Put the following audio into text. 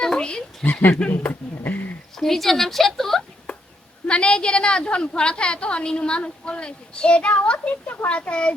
ব্রিজের নাম সেতু। মানে এই যেটা না যখন ভরা থাকে তখন ইনু মানুষ পড়লে। এটা অতিরিক্ত ভরা থাকে।